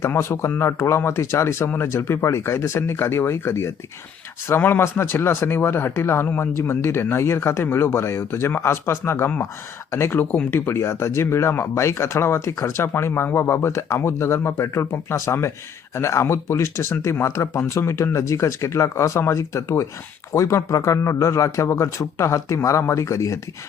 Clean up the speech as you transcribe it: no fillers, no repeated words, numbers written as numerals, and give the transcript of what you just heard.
તમાશો કરનાર ટોળામાંથી ચાર ઇસમોને ઝડપી પાડી કાયદેસરની કાર્યવાહી કરી હતી. શ્રાવણ માસના છેલ્લા શનિવારે હઠીલા હનુમાનજી મંદિરે નાહિયેર ખાતે મેળો ભરાયો હતો, જેમાં આસપાસના ગામમાં અનેક લોકો ઉમટી પડ્યા હતા. જે મેળામાં બાઇક અથડાવાથી ખર્ચા પાણી માંગવા બાબતે આમોદ નગરમાં પેટ્રોલ પંપના સામે અને આમોદ પોલીસ સ્ટેશનથી માત્ર 500 મીટર નજીક જ કેટલાક અસામાજિક તત્વોએ કોઈ પણ પ્રકારનો ડર રાખ્યા વગર છૂટા હાથથી મારામારી કરી હતી.